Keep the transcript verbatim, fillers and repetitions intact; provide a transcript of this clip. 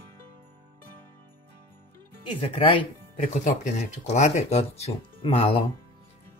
I za kraj, preko topljene čokolade dodat ću malo.